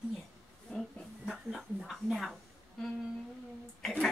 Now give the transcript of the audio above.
The end. Okay. No, no, not now.